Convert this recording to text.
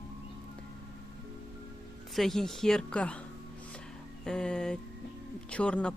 Це гейхерка чорна.